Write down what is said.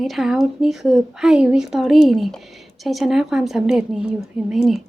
เท้านี่คือไพ่ Victory นี่ชัยชนะความสำเร็จนี่อยู่เห็นไหมนี่